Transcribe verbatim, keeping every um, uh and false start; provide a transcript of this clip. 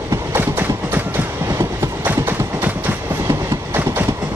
(no speech)